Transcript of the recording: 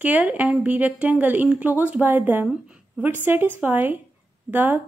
And be rectangle enclosed by them would satisfy the